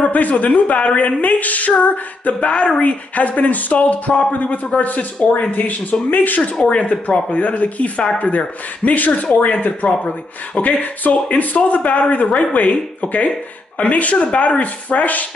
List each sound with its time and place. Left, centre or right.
0.0 s speech: left
6.5 s speech: left
10.8 s speech: left